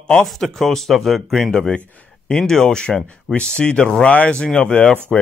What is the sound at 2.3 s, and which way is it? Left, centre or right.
Speech, centre.